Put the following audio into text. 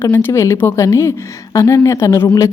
అక్కడి నుంచి వెళ్ళిపోకని అనన్య తన రూమ్లోకి.